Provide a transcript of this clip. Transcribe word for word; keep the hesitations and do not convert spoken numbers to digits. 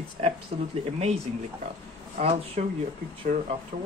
It's absolutely amazingly cut. I'll show you a picture afterwards.